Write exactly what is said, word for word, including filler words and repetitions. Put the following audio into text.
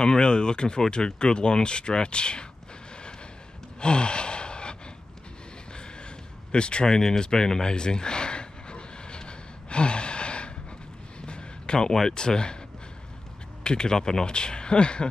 I'm really looking forward to a good long stretch. This training has been amazing. Can't wait to kick it up a notch.